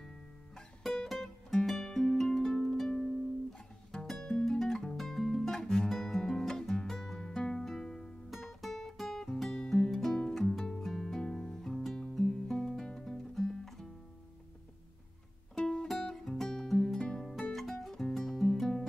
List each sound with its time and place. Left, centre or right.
0.6 s music: centre
4.0 s music: centre
15.5 s music: centre
17.5 s music: centre